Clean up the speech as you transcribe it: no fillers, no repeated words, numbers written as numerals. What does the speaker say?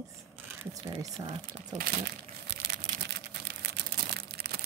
It's very soft. Let's open it.